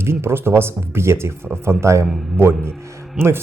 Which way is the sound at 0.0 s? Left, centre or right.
Right.